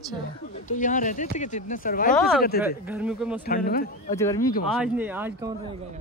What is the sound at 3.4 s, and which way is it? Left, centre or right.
Speech, left.